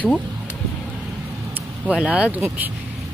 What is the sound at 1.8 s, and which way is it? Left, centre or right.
Speech, centre.